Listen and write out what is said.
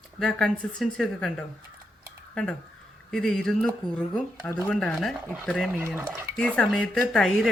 ഇതാ കൺസിസ്റ്റൻസി ഒക്കെ കണ്ടോ? കണ്ടോ? ഇത് ഇരുന്ന് കുറുകും. അതുകൊണ്ടാണ് ഇത്രയും ഇങ്ങനെ. ഈ സമയത്ത് തൈര്.